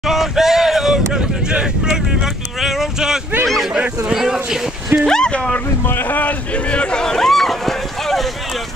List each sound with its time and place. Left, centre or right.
0.0 s a sound: centre
0.9 s vehicle: centre
2.6 s boat: centre
4.1 s speech: centre
5.0 s speech: centre
5.9 s a sound: left; by 8.3 s centre